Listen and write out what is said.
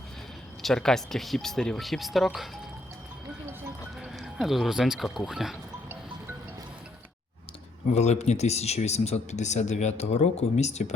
Черкаських хіпстерів-хіпстерок. А тут грузинська кухня. В липні 1859 року в місті.